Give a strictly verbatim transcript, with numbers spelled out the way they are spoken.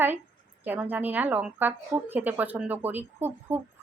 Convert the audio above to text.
কেন জানি না লঙ্কা খুব খেতে পছন্দ করি, খুব খুব।